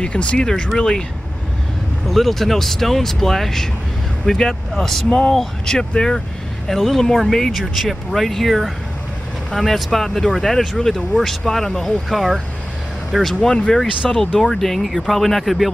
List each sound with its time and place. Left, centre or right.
0.0 s speech: left
0.7 s speech: centre
2.0 s speech: centre
6.7 s speech: centre